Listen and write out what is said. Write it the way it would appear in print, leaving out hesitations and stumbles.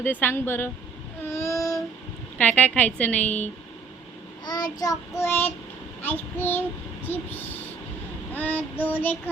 सांग बरं, काय काय खायचं नाही? Chocolate, ice cream, chips, दोरे.